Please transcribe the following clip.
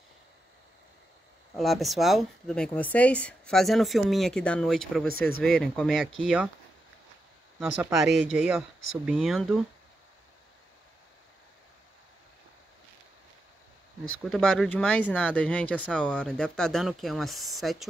Olá, pessoal, tudo bem com vocês? Fazendo o filminho aqui da noite pra vocês verem como é aqui, ó. Nossa parede aí, ó, subindo. Não escuta barulho de mais nada, gente, essa hora. Deve tá dando o quê? Umas 7